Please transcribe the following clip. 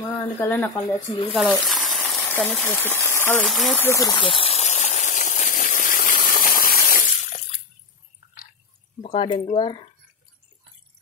Nanti kalian akan lihat sendiri kalau ikannya sudah surut, kalau itunya sudah surut guys. Apakah ada yang keluar?